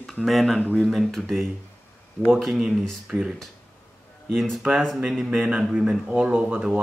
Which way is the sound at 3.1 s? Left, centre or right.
Centre.